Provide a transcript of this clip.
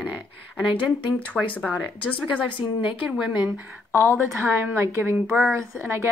it, and I didn't think twice about it, just because I've seen naked women all the time, like giving birth, and I